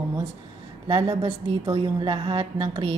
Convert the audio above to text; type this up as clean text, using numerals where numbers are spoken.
Commons. Lalabas dito yung lahat ng